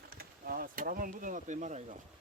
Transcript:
아, 사람을 묻어놨다 이 말아 이거.